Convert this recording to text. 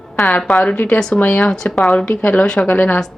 আর পাউরুটিটা সুমাইয়া হচ্ছে পাউরুটি খেলো সকালে নাস্তা।